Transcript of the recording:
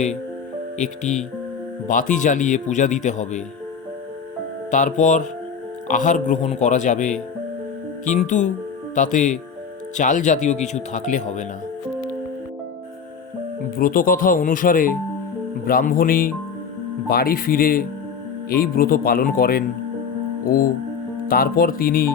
একটি বাতি জ্বালিয়ে পূজা দিতে হবে। তারপর আহার গ্রহণ করা যাবে, কিন্তু তাতে চাল জাতীয় কিছু থাকলে হবে না। ব্রতকথা অনুসারে ব্রাহ্মণী বাড়ি ফিরে এই ব্রত পালন করেন ও তারপর তিনি।